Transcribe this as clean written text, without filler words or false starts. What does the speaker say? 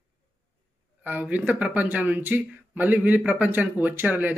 వింత ప్రపంచం నుంచి మళ్ళీ వీళ్ళ ప్రపంచానికి వచ్చారా లేదా.